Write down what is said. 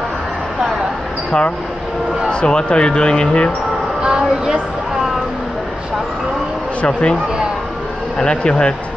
Cara. Cara? Yeah. So what are you doing in here? We're just shopping. Shopping? Yeah. I like your hat.